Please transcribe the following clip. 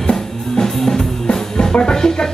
Barbashica.